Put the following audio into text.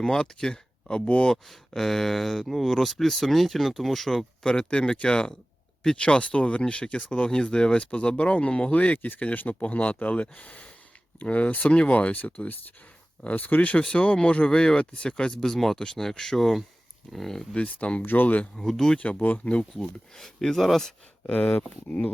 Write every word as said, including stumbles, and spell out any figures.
Матки, або е, ну, розплід сомнительно, тому що перед тим, як я під час того, верніше, як я складав гнізда, я весь позабирав, ну, могли якісь, звісно, погнати, але е, сумніваюся. Тобто, е, скоріше всього, може виявитися якась безматочна, якщо е, десь там бджоли гудуть або не в клубі. І зараз е, ну,